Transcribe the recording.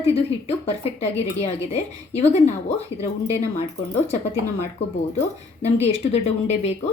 ಇದು ಹಿಟ್ಟು ಪರ್ಫೆಕ್ಟಾಗಿ ರೆಡಿ ಆಗಿದೆ. ಇವಾಗ ನಾವು ಇದರ ಉಂಡೆನ ಮಾಡಿಕೊಂಡು ಚಪಾತಿನ ಮಾಡ್ಕೋಬಹುದು. ನಮಗೆ ಎಷ್ಟು ದೊಡ್ಡ ಉಂಡೆ ಬೇಕು.